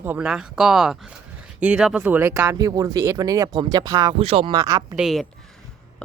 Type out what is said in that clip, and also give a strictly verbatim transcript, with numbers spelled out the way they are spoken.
ผมนะ ก็ ยินดีต้อนรับสู่รายการพี่บุญซีเอสวันนี้เนี่ยผมจะพาผู้ชมมาอัปเดต